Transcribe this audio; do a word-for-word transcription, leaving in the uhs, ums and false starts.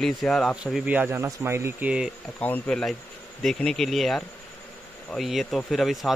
Please यार आप सभी भी आ जाना स्माइली के अकाउंट पे लाइव देखने के लिए यार। और ये तो फिर अभी सात।